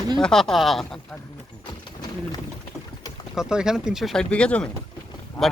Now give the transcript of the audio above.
কত এখানে 360 বিঘা জমি।